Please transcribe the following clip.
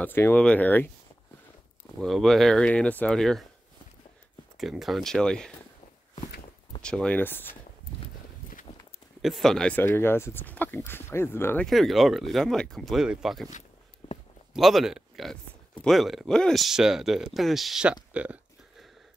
It's getting a little bit hairy. A little bit hairy anus out here. It's getting kind of chilly. Chill anus. It's so nice out here, guys. It's fucking crazy, man. I can't even get over it, dude. I'm like completely fucking loving it, guys. Completely. Look at this shit, dude. Look at this shit, dude.